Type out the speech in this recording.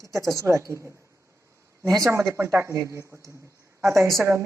ती त्याचा चुरा केलेला आणि ह्याच्यामध्ये पण टाकलेली आहे कोथिंबीर. आता हे सगळं.